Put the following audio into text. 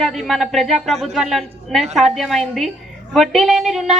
అది మన ప్రజా ప్రభుత్వంలోనే సాధ్యమైంది. వడ్డీ లేని రుణాలు.